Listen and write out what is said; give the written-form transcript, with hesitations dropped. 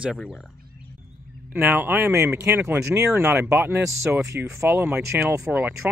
Everywhere. Now, I am a mechanical engineer, not a botanist, so if you follow my channel for electronics,